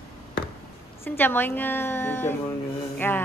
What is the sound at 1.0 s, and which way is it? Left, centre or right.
Speech, centre.